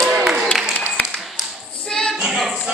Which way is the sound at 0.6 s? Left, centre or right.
Centre.